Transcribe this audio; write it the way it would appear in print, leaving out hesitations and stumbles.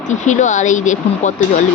ছিল। আর এই দেখুন কত জল।